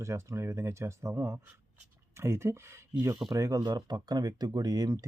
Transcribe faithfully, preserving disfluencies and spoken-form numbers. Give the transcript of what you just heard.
శాస్త్రంలో ఏ విధంగా చేస్తామో, అయితే ఈ యొక్క ప్రయోగాల ద్వారా పక్కన వ్యక్తికి కూడా ఏం.